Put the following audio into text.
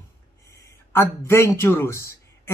Adventurous.